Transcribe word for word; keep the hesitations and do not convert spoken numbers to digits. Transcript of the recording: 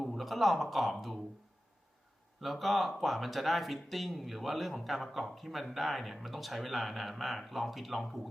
แล้วก็ลองประกอบดู แล้วก็กว่ามันจะได้ fitting หรือว่าเรื่องของการประกอบที่มันได้เนี่ย มันต้องใช้เวลานานมาก ลองผิดลองถูก